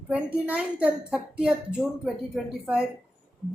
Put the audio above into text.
29th and 30th June 2025.